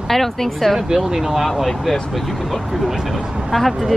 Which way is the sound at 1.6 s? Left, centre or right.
Centre.